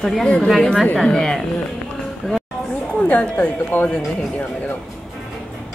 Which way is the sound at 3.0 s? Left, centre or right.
Left.